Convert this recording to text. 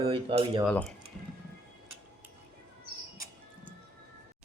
હોય તો આવી જાવ. હાલો.